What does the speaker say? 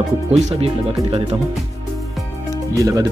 आपको कोई सा भी एक लगा के दिखा देता हूँ, ये लगा देता।